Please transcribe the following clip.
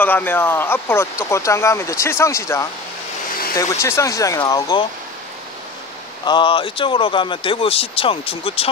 가면 앞으로 또 곧장 가면 이제 칠성시장, 대구 칠성시장이 나오고, 이쪽으로 가면 대구시청, 중구청.